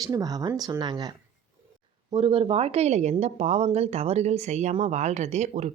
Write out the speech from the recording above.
விஷ்ணு பகவான் சொன்னாங்க. ஒருவர் வாழ்க்கையில் எந்த பாவங்கள் தவறுகள் செய்யாமல் வாழ்கிறதே ஒரு